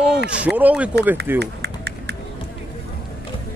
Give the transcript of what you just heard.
Chorou e converteu.